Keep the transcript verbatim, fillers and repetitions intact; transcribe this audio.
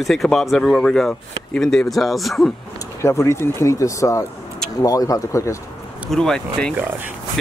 We take kebabs everywhere we go, even David's house. Jeff, who do you think can eat this uh, lollipop the quickest? Who do I think? Oh, gosh.